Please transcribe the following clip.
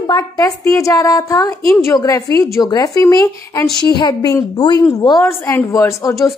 बाद टेस्ट दिए जा रहा था इन ज्योग्राफी, ज्योग्राफी में, and she had been doing worse and worse, और जो।